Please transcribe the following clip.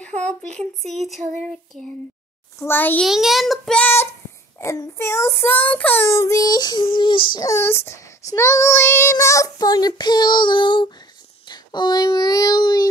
I hope we can see each other again. Lying in the bed and feel so cozy, just snuggling up on your pillow. I really